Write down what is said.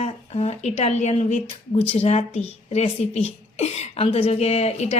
Italian with Gujarati recipe. આમ તો જો કે.